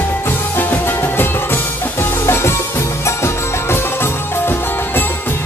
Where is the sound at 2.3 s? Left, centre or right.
Left.